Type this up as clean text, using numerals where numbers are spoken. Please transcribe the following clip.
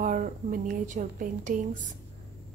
Or miniature paintings.